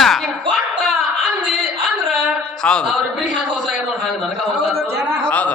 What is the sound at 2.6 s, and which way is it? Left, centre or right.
Speech, centre.